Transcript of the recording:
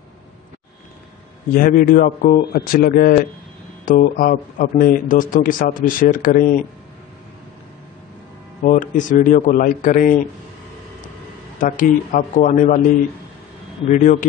यह वीडियो आपको अच्छी लगे तो आप अपने दोस्तों के साथ भी शेयर करें और इस वीडियो को लाइक करें ताकि आपको आने वाली वीडियो की।